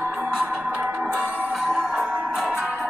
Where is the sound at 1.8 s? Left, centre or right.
Right.